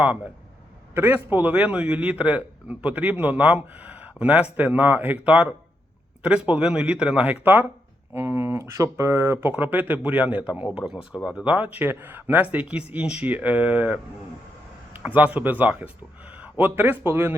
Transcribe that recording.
3,5 літри потрібно нам внести на гектар, 3,5 літри на гектар, щоб покропити бур'яни, там, образно сказати, да? Чи внести якісь інші засоби захисту. От 3,5.